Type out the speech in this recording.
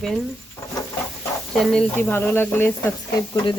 চ্যানেলটি ভালো লাগলে সাবস্ক্রাইব করে।